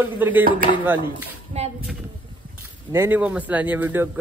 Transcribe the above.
किधर गई वो ग्रीन वाली? मैं नहीं, वो मसला नहीं है, वीडियो।